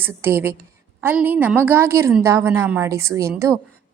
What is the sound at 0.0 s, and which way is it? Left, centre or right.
A woman's voice, centre.